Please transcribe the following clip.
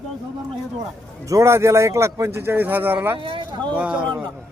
जोडा. जोडा दिला 1,45,000ला. बर बर.